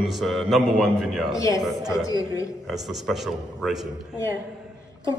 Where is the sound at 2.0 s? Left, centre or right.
Centre.